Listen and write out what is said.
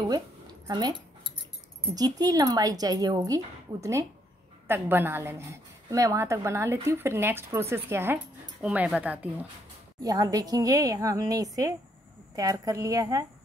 हुए हमें जितनी लंबाई चाहिए होगी उतने तक बना लेना है। तो मैं वहाँ तक बना लेती हूँ, फिर नेक्स्ट प्रोसेस क्या है वो मैं बताती हूँ। यहाँ देखेंगे, यहाँ हमने इसे तैयार कर लिया है।